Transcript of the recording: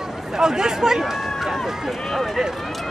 Oh, this one? Oh, it is.